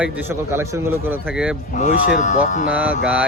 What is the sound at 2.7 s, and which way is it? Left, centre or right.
Speech, centre.